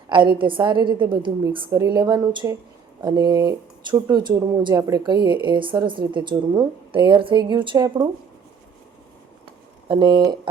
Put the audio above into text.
આ રીતે સારી રીતે બધું મિક્સ કરી લેવાનું છે અને છૂટું ચૂરમું જે આપણે કહીએ એ સરસ રીતે ચૂરમું તૈયાર થઈ ગયું છે આપણું. અને.